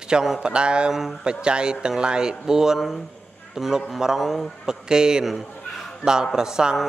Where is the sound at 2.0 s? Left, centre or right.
Right.